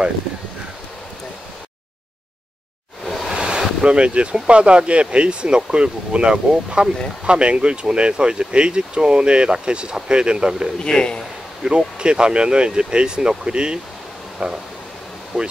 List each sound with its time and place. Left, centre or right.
3.3 s a sound: right
3.8 s speech: right
10.8 s a man's voice: left
11.6 s speech: right
15.3 s speech: centre